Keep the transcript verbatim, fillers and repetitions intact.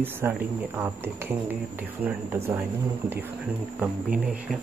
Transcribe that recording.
इस साड़ी में आप देखेंगे different designing, different combination.